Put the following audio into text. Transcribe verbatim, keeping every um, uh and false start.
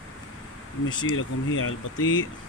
يمشي لكم هي على البطيء.